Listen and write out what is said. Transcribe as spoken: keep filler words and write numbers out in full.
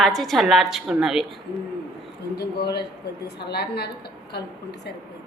కాచి చల్లార్చుకున్నవి. ఉమ్, కొంచెం గోడ కొద్దిగా చల్లారినాక కలుపుకుంటే సరిపోయింది.